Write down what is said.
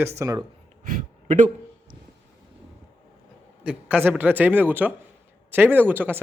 చేస్తున్నాడు. బిడ్డు కాసేపు ఇట్రా, చేయి మీద కూర్చో, చేయి మీద కూర్చో కాసేపు.